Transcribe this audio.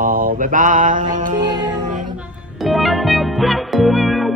Bye bye.